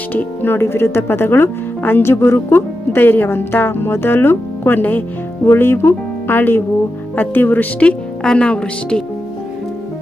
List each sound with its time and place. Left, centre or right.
0.1 s a woman's voice: left